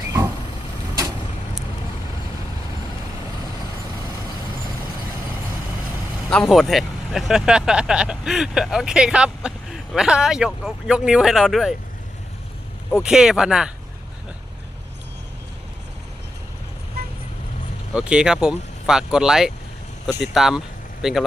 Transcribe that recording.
น้ำโหดแท้ โอเคครับ มายกนิ้วให้เราด้วย โอเคพะนะ โอเคครับผม ฝากกดไลค์ กดติดตามเป็นกำลัง